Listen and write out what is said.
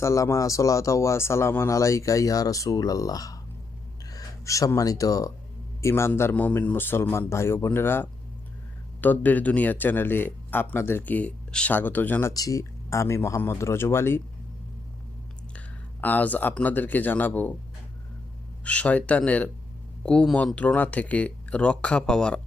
সালামা সালাতা ওয়া সালামান আলাইকা ইয়া রাসূলুল্লাহ। সম্মানিত ইমানদার মুমিন মুসলমান ভাই ও বোনেরা, তদবির দুনিয়া চ্যানেলে আপনাদেরকে স্বাগত জানাচ্ছি। আমি মোহাম্মদ রজব আলী। আজ আপনাদেরকে জানাবো শয়তানের কুমন্ত্রণা থেকে রক্ষা পাওয়ার।